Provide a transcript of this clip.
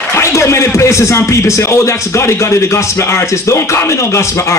I go many places and people say, oh, that's Goddy Goddy, the gospel artist. Don't call me no gospel artist.